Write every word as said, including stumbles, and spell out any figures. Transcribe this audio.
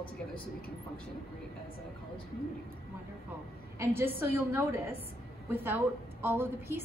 Together so we can function great as a college community. Wonderful. And just so you'll notice, without all of the pieces,